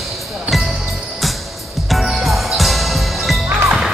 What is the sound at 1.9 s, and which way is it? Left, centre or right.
Music, centre.